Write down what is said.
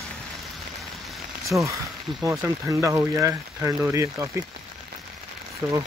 मौसम ठंडा हो गया है, ठंड हो रही है काफ़ी।